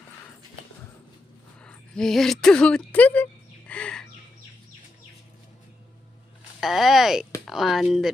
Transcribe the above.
வேர்த்து ஊத்துது. ஏய் வந்து.